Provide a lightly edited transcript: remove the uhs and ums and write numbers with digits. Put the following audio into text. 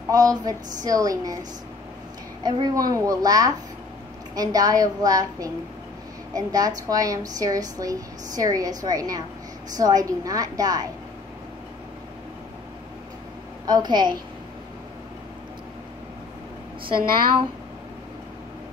All of its silliness. Everyone will laugh and die of laughing. And that's why I'm seriously serious right now, so I do not die. Okay. So now